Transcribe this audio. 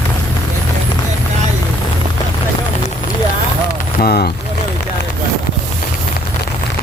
হ্যাঁ।